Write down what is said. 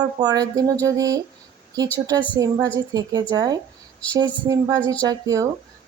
পরের দিনও যদি কিছুটা সিম ভাজি থেকে যায়, সেই সিম ভাজিটাকেও।